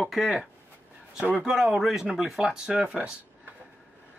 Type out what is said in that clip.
Okay, so we've got our reasonably flat surface.